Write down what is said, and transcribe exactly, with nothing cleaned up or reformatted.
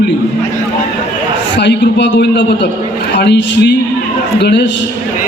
साई कृपा गोविंदा पथक आणि श्री गणेश.